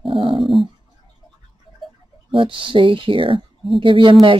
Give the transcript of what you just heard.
Let's see here. I'll give you a measure.